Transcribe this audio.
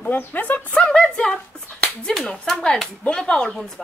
Bon, men sa m pral di a, di m non, sa m pral di. Bon, m pawòl pou m di.